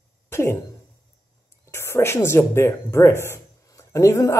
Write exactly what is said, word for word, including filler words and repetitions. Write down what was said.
Clean. It freshens your breath and even